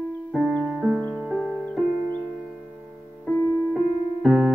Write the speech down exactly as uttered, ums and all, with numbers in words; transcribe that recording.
(no speech)